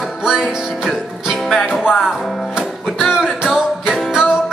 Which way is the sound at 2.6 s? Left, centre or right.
Centre.